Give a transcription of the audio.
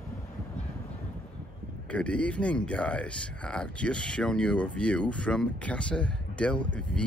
Good evening, guys. I've just shown you a view from Casa del